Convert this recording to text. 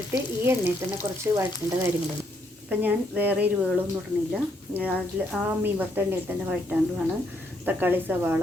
ഈ എണ്ണയിൽ തന്നെ കുറച്ച് വഴറ്റേണ്ട കാര്യങ്ങളുണ്ട്. അപ്പം ഞാൻ വേറെ എരിവുകളൊന്നും ഇടണില്ല. അതിൽ ആ മീൻ വറുത്ത എണ്ണയിൽ തന്നെ വഴറ്റാൻ പോവാണ്. തക്കാളി, സവാള.